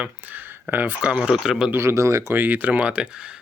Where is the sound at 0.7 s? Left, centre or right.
Right.